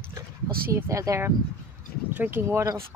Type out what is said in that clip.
I'll see if they're there. Drinking water, of